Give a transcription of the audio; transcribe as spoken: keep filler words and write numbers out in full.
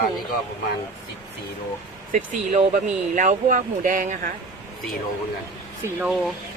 อันนี้ก็ประมาณ สิบสี่ โล สิบสี่ โลบะหมี่แล้วพวกหมูแดงอะคะ สี่ โลเหมือนกัน สี่โล